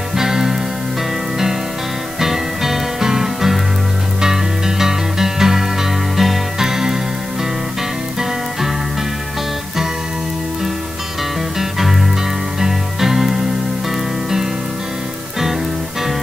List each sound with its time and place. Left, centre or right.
0.1 s music: centre
2.1 s music: centre
11.5 s music: centre